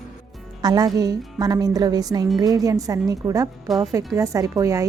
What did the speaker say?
అలాగే మనం ఇందులో వేసిన ఇంగ్రీడియంట్స్ అన్నీ కూడా పర్ఫెక్ట్గా సరిపోయాయి.